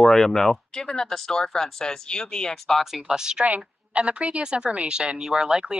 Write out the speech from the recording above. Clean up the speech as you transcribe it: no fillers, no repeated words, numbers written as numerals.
Where I am now. Given that the storefront says UBX Boxing Plus Strength and the previous information, you are likely